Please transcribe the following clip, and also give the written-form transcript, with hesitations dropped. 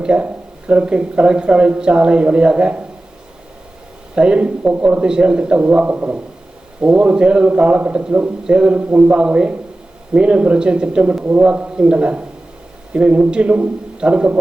கிழக்கு கடற்கரை சாலை வழியாக ரயில் போக்குவரத்து செயல் திட்டம் உருவாக்கப்படும். ஒவ்வொரு தேர்தல் காலகட்டத்திலும் தேர்தலுக்கு முன்பாகவே மீனவர் பிரச்சினை திட்டமிட்டு உருவாக்குகின்றனர். இவை முற்றிலும் தடுக்கப்படும்.